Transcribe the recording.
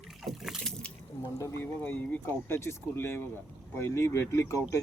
मंडळी बघा, ही बी कवटाचीच कुर्ली आहे बघा. पहिली भेटली कवटाची.